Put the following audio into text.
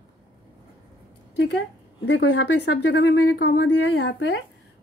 ठीक है, देखो यहाँ पे सब जगह में मैंने कॉमा दिया है, यहाँ पे।